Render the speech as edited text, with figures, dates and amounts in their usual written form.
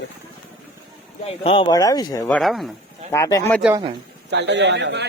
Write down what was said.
હા, વડાવી છે, વડાવે ને. આ તો એમ જ જવાના. ચાલતા જવાના.